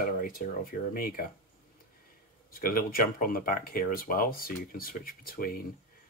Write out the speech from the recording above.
Accelerator of your Amiga. It's got a little jumper on the back here as well, so you can switch between